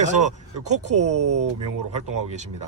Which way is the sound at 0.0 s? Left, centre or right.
Centre.